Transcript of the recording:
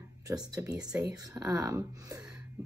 just to be safe.